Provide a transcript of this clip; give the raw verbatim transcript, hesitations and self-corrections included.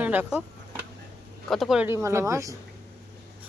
রাখো। কত করে ডিমওয়ালা মাছ?